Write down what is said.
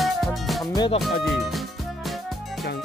한 3m까지 그냥.